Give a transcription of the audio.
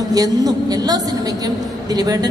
എന്നും എല്ലാ സിനിമയ്ക്കും ദിലീപേട്ടൻ.